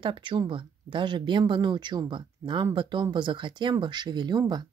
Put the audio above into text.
Топчумба, даже бемба научумба, намба-томба захотемба, шевелюмба.